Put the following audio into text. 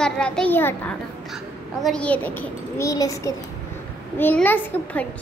कर रहा था, ये हटा रहा था। अगर ये देखें व्हील इसके, व्हील ना इसके फट।